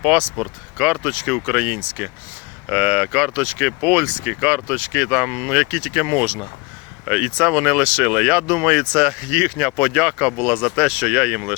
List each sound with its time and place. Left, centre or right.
0.0 s speech: right
0.8 s speech: centre
1.1 s speech: right
2.6 s speech: right
6.1 s speech: right
7.0 s speech: right